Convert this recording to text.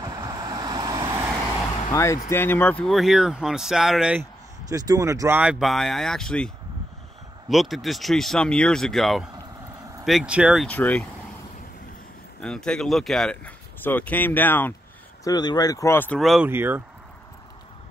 Hi, it's Daniel Murphy. We're here on a Saturday, just doing a drive-by. I actually looked at this tree some years ago. Big cherry tree. And I'll take a look at it. So it came down clearly right across the road here.